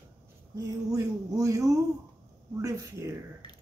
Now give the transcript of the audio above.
Will you live here?